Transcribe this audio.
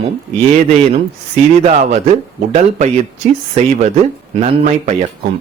ஏதேனும் சிறிதாவது உடல் பயிற்சி செய்வது நன்மை பயக்கும்.